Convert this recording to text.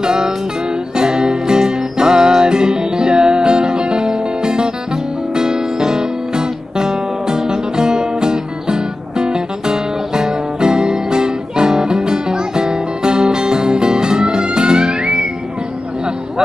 Understand my Michelle.